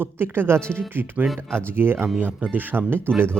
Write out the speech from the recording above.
প্রত্যেকটা গাছেরই ট্রিটমেন্ট আজকে আমি আপনাদের সামনে তুলে ধরব।